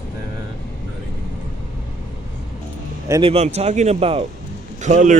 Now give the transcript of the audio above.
Not anymore. And if I'm talking about color.